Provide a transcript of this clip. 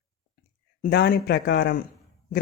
దాని ప్రకారం.